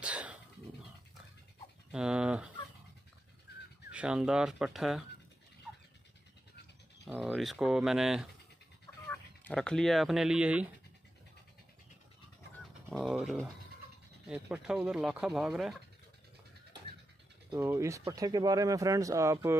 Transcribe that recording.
शानदार पट्ठा है और इसको मैंने रख लिया है अपने लिए ही। और एक पट्ठा उधर लाखा भाग रहा है। तो इस पट्ठे के बारे में फ्रेंड्स आप।